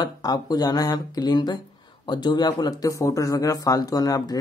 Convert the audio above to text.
आपको जाना है यहाँ पे क्लीन पे, और जो भी आपको लगते हैं फोटोज वगैरह फालतू वाले आप डिलीट।